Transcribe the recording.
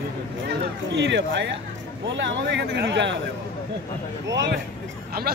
কি রে ভাই, বলে আমাদের এখান থেকে জানা যায়। আমরা।